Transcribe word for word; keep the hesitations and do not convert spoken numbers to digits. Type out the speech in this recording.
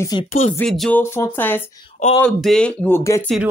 If you put video sometimes all day, you will get three.